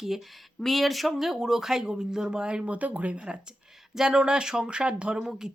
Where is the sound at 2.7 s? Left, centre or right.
Right.